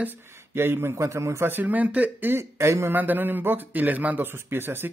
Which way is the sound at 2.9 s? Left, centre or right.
Right.